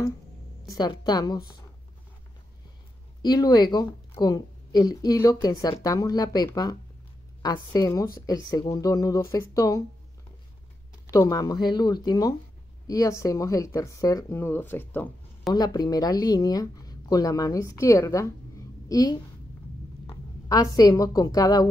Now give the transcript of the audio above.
Ensartamos y luego con el hilo que ensartamos la pepa hacemos el segundo nudo festón, tomamos el último y hacemos el tercer nudo festón. La primera línea con la mano izquierda y hacemos con cada